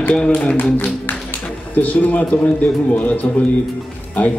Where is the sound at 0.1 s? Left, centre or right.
Centre.